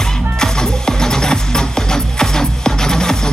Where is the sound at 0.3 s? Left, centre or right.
Centre.